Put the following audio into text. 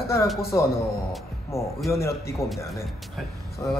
だからこそもう上を狙っていこうみたいなね。はい。そんな。